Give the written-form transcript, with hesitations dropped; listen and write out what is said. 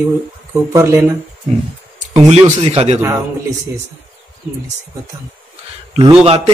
के ऊपर लेना। उंगलियों से सिखा दिया तुमको? हाँ, उंगली से, ऐसा उंगली से बताना। लोग आते।